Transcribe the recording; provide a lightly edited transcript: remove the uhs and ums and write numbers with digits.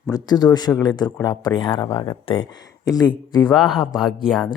ಮೃತ್ಯುದೋಷಗಳಿದ್ದರೂ ಕೂಡ ಪರಿಹಾರವಾಗತ್ತೆ. ಇಲ್ಲಿ ವಿವಾಹ ಭಾಗ್ಯ ಅಂದರೆ.